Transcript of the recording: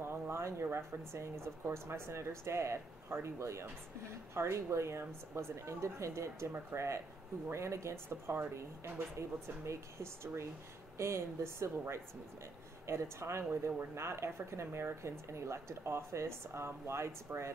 Long line you're referencing is, of course, my senator's dad, Hardy Williams. Hardy Williams was an independent Democrat who ran against the party and was able to make history in the civil rights movement at a time where there were not African Americans in elected office widespread.